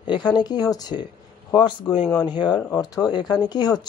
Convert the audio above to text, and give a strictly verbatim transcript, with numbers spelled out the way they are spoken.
এখানে কি হচ্ছে? What's going on here অর্থ এখানে কি হচ্ছে।